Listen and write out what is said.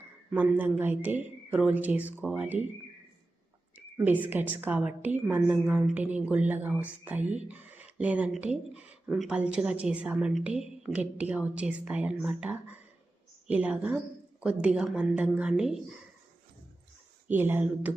మందంగా అయితే రోల్ చేసుకోవాలి. బిస్కెట్స్ కాబట్టి మందంగా ఉంటేనే గుల్లగా వస్తాయి, లేదంటే పల్చగా చేసామంటే గట్టిగా వచ్చేస్తాయి అన్నమాట. ఇలాగా కొద్దిగా మందంగానే ఇలా.